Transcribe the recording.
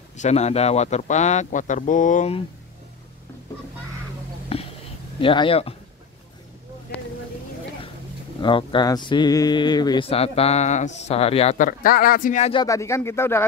Di sana ada waterpark, waterboom. Ya, ayo. Lokasi wisata Sariater. Kak, lewat sini aja. Tadi kan kita udah